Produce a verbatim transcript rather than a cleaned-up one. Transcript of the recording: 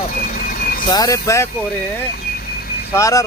सारे बैक हो रहे हैं सारा।